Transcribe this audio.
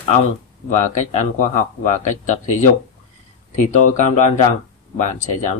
Ong và cách ăn khoa học và cách tập thể dục, thì tôi cam đoan rằng bạn sẽ giảm.